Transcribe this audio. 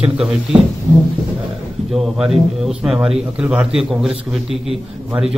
Committee जो हमारी, उसमें हमारी अखिल भारतीय कांग्रेस कमेटी की हमारी जो।